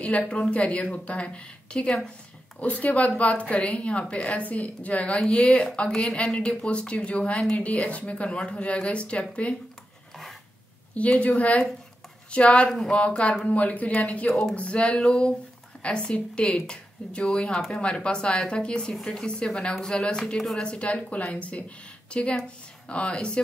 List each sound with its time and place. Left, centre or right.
0.3 s a woman's voice: left
11.0 s a woman's voice: left
12.6 s speech: centre
12.9 s a woman's voice: left